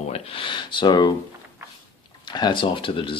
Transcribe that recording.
So hats off to the